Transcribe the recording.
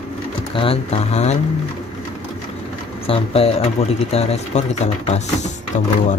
Tekan, tahan sampai lampu digital respon, kita lepas tombol.